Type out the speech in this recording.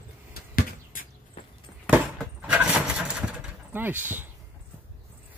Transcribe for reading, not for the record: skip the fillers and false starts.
Nice.